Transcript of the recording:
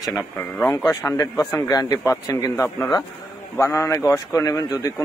আপনারা রং কস 100% গ্যারান্টি পাচ্ছেন কিন্তু আপনারা। বানানোর আগে ওয়াশ করে নেবেন। যদি কোনো